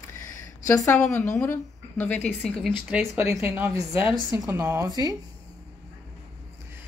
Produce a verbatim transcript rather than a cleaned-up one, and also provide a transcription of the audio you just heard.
Já salva meu número, noventa e cinco, vinte e três, quarenta e nove, zero cinco nove.